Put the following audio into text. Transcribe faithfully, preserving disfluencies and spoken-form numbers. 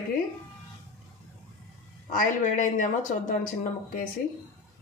Oil వేడైందేమో చూద్దాం, చిన్న ముక్కేసి.